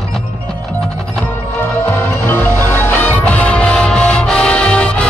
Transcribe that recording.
(no speech)